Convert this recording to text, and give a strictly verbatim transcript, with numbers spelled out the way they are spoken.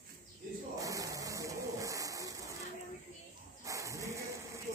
এসো।